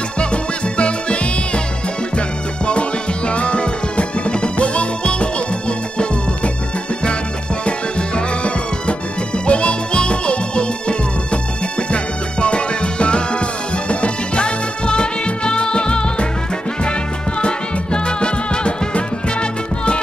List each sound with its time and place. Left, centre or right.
0.2 s music: left
9.5 s music: left
17.4 s music: left